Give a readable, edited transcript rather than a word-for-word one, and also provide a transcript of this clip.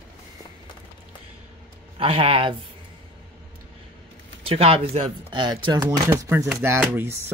I have two copies of 2001 Princess Diaries.